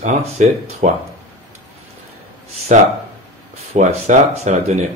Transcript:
1, c'est 3. Ça fois ça, ça va donner